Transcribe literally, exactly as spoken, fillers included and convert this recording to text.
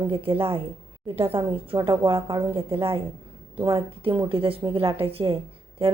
घेतलेला आहे. पिठाचा मी छोटा गोळा काढून घेतलेला आहे. तुम्हाला किती मोठी दशमी लाटायची आहे त्या.